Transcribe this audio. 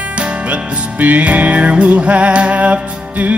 But this beer will have to do.